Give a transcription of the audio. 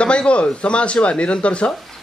तपाईँको समाजसेवा निरन्तर छ।